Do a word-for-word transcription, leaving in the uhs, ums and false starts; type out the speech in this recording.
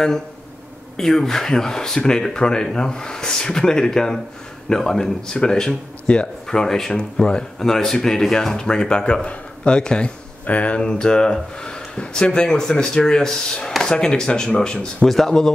And you, you know, supinate, pronate, no, supinate again. No, I'm in supination. Yeah. Pronation. Right. And then I supinate again to bring it back up. Okay. And uh, same thing with the mysterious second extension motions. Was that one the